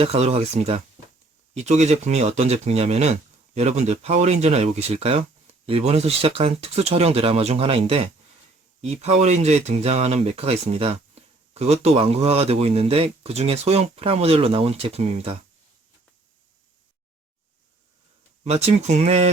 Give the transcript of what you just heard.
시작하도록 하겠습니다. 이쪽의 제품이 어떤 제품이냐면은 여러분들 파워레인저는 알고 계실까요? 일본에서 시작한 특수 촬영 드라마 중 하나인데 이 파워레인저에 등장하는 메카가 있습니다. 그것도 완구화가 되고 있는데 그 중에 소형 프라모델로 나온 제품입니다. 마침 국내에